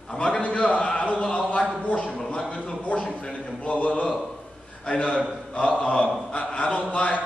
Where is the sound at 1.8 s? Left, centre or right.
Left.